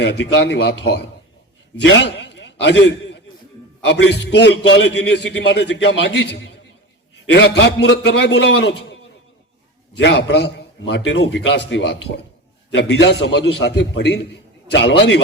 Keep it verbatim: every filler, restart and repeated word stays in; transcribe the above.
અધિકારની વાત હોય, જ્યાં આજે આપણી school, college, university માટે જગ્યા માંગી છે, એના ખાતમુહૂર્ત કરવા બોલાવવાનો છે. જ્યાં આપણા માટેનો વિકાસની વાત હોય, જ્યાં બીજા સમાજો સાથે ભળીને ચાલવાની.